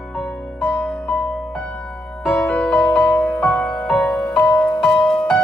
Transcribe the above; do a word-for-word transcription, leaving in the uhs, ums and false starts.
(no speech)